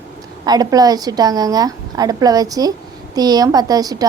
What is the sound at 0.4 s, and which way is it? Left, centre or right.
A woman's voice, centre.